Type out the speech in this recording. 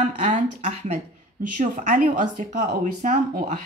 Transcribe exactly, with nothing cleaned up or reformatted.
And أحمد. نشوف علي وأصدقائه وسام وأحمد.